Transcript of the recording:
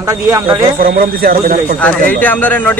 দিয়ে আমরা ফরম দিছি আর এইটা আমরা।